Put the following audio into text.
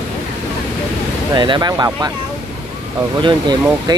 Này nó bán bọc á. Rồi cô chú anh chị mua ký.